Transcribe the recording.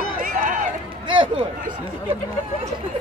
This one.